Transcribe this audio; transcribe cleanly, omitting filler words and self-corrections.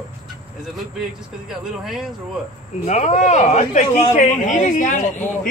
Does it look big just because he got little hands or what? No, I think he can't. He